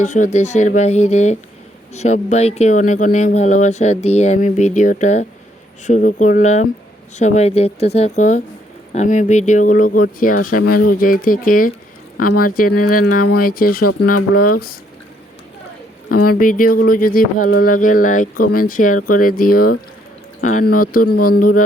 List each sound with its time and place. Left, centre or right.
0.0 s speech: left
16.0 s speech: left